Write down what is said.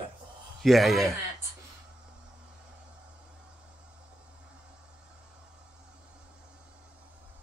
Yeah. Violet.